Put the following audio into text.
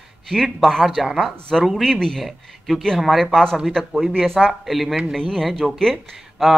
heat बाहर जाना ज़रूरी भी है, क्योंकि हमारे पास अभी तक कोई भी ऐसा एलिमेंट नहीं है जो कि